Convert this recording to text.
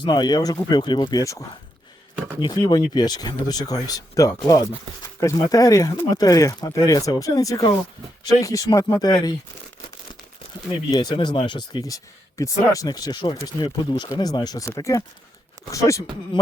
Знаю, я вже купив хлібопечку. Ні хліба, ні печки, не дочекаюсь. Так, ладно. Якась матерія. Ну, матерія, це взагалі не цікаво. Ще якийсь шмат матерії. Не б'ється, не знаю, що це таке, якийсь підсрачник чи що, якась ніби подушка, не знаю, що це таке. Щось.